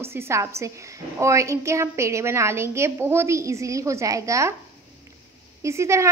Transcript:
उस हिसाब से, और इनके हम पेड़े बना लेंगे, बहुत ही इजीली हो जाएगा। इसी तरह।